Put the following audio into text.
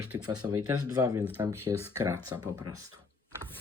Reszty kwasowej też 2, więc tam się skraca po prostu.